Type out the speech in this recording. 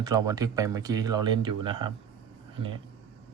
เราบันทึกไปเมื่อกี้ที่เราเล่นอยู่นะครับ อันนี้